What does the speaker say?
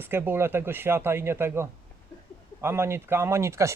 Wszystkie bóle tego świata i nie tego. A Manitka.